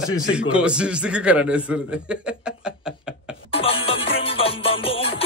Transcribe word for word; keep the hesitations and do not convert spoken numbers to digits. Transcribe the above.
新していく。更新していくからね、それで。